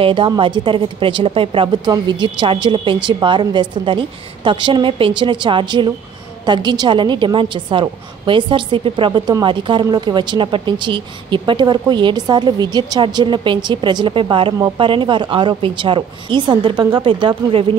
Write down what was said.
పేద మధ్యతరగతి ప్రజలపై ప్రభుత్వం విద్యుత్ ఛార్జీలు పెంచి భారం వేస్తుందని, తక్షణమే పెంచిన ఛార్జీలు తగ్గించాలని డిమాండ్ చేశారు. వైఎస్ఆర్సీపీ ప్రభుత్వం అధికారంలోకి వచ్చినప్పటి నుంచి ఇప్పటి వరకు 7 సార్లు విద్యుత్ ఛార్జీలను పెంచి ప్రజలపై భారం మోపారని వారు ఆరోపించారు. ఈ సందర్భంగా పెద్దాపురం రెవెన్యూ